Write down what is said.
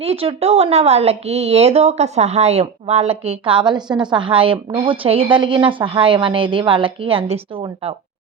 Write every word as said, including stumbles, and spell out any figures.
నీ చుట్టూ ఉన్న వాళ్ళకి ఏదో ఒక సహాయం, వాళ్ళకి కావలసిన సహాయం, నువ్వు చేయగలిగిన సహాయం అనేది వాళ్ళకి అందిస్తూ ఉంటావు.